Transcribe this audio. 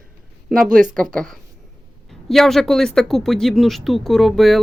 На блискавках. Я вже колись таку подібну штуку робила.